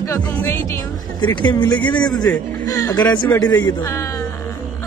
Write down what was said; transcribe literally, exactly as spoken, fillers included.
गुम गई टीम। तेरी टीम मिलेगी भी नहीं तुझे अगर ऐसी बैठी रहेगी तो।